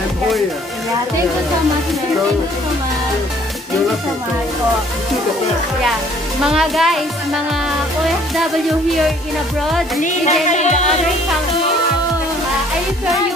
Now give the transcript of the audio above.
Employer. Yeah, thank you so much, sir. Thank you so much. Thank you so much. Oh. Yeah. Mga guys, mga OFW here in abroad, even in the other countries, I refer you.